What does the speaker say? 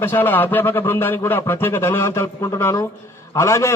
పాఠశాల అధ్యాపక బృందానికి కూడా ప్రత్యేక ధన్యవాదాలు తెలుపుకుంటున్నాను. అలాగే.